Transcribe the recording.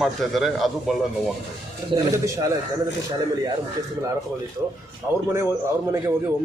ಮಾಡ್ತಾ ಇದ್ದಾರೆ. ಅದು ಬಹಳ ನೋವಾಗ್ತದೆ. ಜ್ಞಾನಜ್ಯೋತಿ ಶಾಲೆ ಮೇಲೆ ಯಾರು ಮುಖ್ಯಸ್ಥರ ಮೇಲೆ ಆರೋಪ ಬಂದಿತ್ತು, ಅವ್ರ ಮನೆಗೆ ಹೋಗಿ.